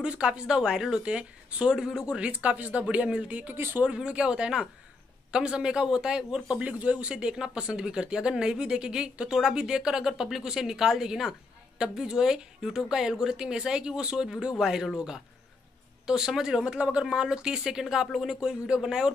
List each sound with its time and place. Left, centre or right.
0.0 s a man's voice: centre
2.3 s speech: right
3.5 s speech: right
3.8 s a man's voice: right
16.1 s a man's voice: centre
17.0 s a man's voice: centre